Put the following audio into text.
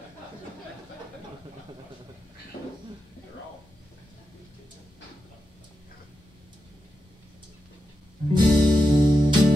They're off.